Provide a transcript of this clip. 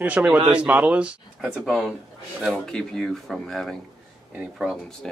Can you show me what this model is? That's a bone that'll keep you from having any problems.